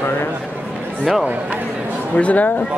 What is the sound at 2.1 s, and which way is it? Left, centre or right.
Speech, left.